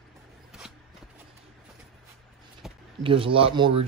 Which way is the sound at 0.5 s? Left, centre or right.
Centre.